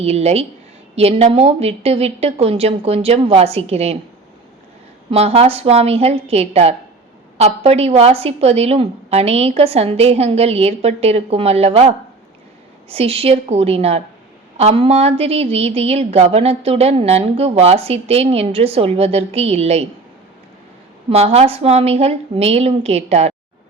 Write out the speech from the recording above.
இல்லை. என்னமோ விட்டு விட்டு கொஞ்சம் கொஞ்சம் வாசிக்கிறேன். மகாசுவாமிகள் கேட்டார், அப்படி வாசிப்பதிலும் அநேக சந்தேகங்கள் ஏற்பட்டிருக்கும் அல்லவா? சிஷ்யர் கூறினார், அம்மாதிரி ரீதியில் கவனத்துடன் நன்கு வாசித்தேன் என்று சொல்வதற்கு இல்லை. மகாசுவாமிகள் மேலும் கேட்டார்.